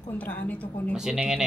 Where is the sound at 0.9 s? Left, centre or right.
Centre.